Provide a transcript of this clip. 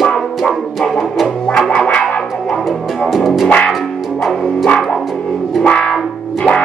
(no speech)